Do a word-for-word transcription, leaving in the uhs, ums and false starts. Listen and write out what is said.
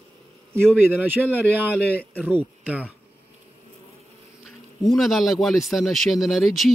Io vedo una cella reale rotta, una dalla quale sta nascendo una regina.